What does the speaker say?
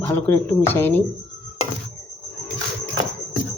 ভালো করে একটু মিশিয়ে নিই।